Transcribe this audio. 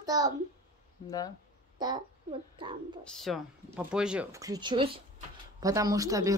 Там. Да? Да, вот там. Все, попозже включусь, потому что беру.